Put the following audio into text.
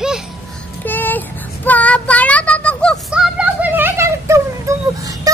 फिर बड़ा पापा को सब लोग।